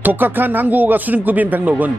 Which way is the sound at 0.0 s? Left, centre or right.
Right.